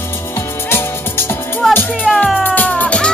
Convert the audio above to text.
Kuatia.